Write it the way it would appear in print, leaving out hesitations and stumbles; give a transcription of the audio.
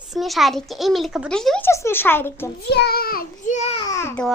Смішарики. Емілька, будеш дивитися смішарики? Да.